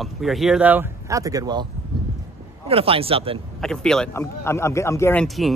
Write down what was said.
We are here though at the Goodwill. We're gonna find something. I can feel it. I'm guaranteeing.